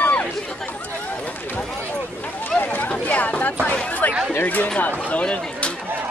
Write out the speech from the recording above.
Yeah, that's like, it was like. They're giving out sodas and cookies.